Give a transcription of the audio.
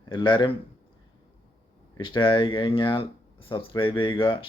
എല്ലാവരും ഇഷ്ടമായി കഴിഞ്ഞാൽ സബ്സ്ക്രൈബ് ചെയ്യുക,